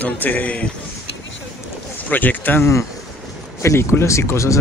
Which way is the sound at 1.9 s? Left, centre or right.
Left.